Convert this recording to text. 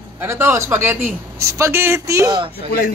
Ano to? Spaghetti. Spaghetti? Pula yung